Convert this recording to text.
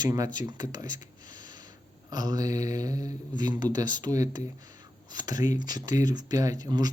мед, ніж китайський. Але він буде стоїти в 3, в 4, в 5, а можливо.